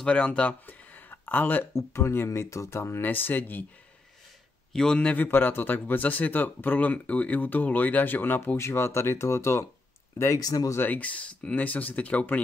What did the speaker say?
Varianta, ale úplně mi to tam nesedí. Jo, nevypadá to tak vůbec. Zase je to problém i u toho Lloyda, že ona používá tady tohoto DX nebo ZX, nejsem si teďka úplně